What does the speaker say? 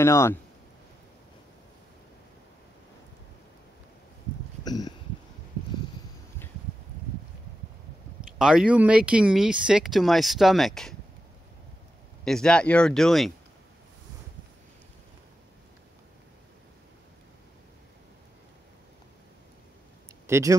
On? Are you making me sick to my stomach? Is that your doing? Did you